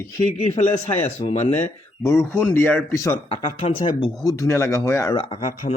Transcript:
খিৰিকীৰ ফালে চাই আছোঁ, মানে বৰষুণ দিয়াৰ পিছত আকাশখন চাই বহুত ধুনীয়া লগা হয় আৰু আকাশখনৰ।